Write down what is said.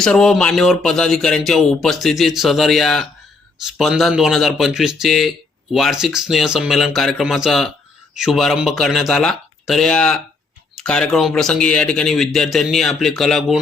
सर्व मान्यवर पदाधिकाऱ्यांच्या उपस्थितीत सदर या स्पंदन 2025चे वार्षिक स्नेहसंमेलन कार्यक्रमाचा शुभारंभ करण्यात आला. तर या कार्यक्रमाप्रसंगी या ठिकाणी विद्यार्थ्यांनी आपले कलागुण.